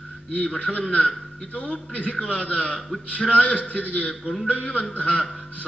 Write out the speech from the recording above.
ಈ ಮಠವನ್ನು ಇತೋಪ್ಯಧಿಕವಾದ ಉಚ್ಛ್ರಾಯ ಸ್ಥಿತಿಗೆ ಕೊಂಡೊಯ್ಯುವಂತಹ.